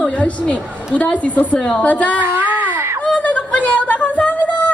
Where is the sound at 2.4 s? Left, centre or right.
Right.